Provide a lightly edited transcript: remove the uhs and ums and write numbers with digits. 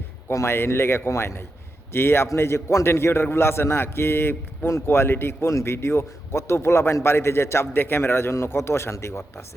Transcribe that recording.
কমায়, এন লেগে কমায় নাই। যে আপনি যে কন্টেন্ট ক্রিয়েটারগুলো আছে না, কে কোন কোয়ালিটি কোন ভিডিও, কত পোলাপাইন বাড়িতে যে চাপ দিয়ে ক্যামেরার জন্য কত অশান্তি করতেছে।